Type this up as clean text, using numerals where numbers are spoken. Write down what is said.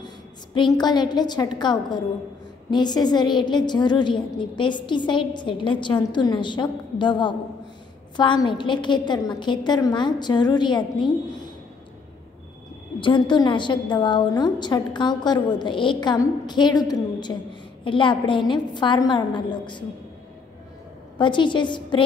Sprinkle એટલે છંટકાવ કરવો, નેસેસરી એટલે જરૂરિયાતની, પેસ્ટિસાઇડ્સ એટલે જંતુનાશક દવાઓ, ફાર્મ એટલે ખેતરમાં, ખેતરમાં જરૂરિયાતની જંતુનાશક દવાઓનો છંટકાવ કરવો, તો એ કામ ખેડૂતનું છે એટલે આપણે એને ફાર્મરમાં લખશું. પછી છે સ્પ્રે.